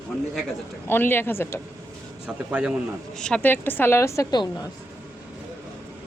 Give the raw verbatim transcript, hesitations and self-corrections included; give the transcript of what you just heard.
Only এক হাজার টাকা। অনলি এক হাজার টাকা। সাথে পায়জামার না। সাথে একটা সালোয়ার আছে, একটা ওড়না আছে।